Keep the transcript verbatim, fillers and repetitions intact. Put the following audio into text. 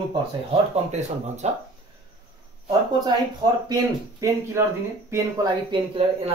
पर्छ, हट कम्प्रेसन भन्छ। अर्को चाहिँ for pain, pain killer दिने, पेनको लागि पेन किलर।